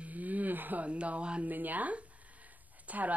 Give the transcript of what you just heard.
너 왔느냐? 잘.